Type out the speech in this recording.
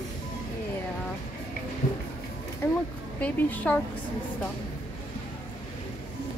Yeah. And look, baby sharks and stuff.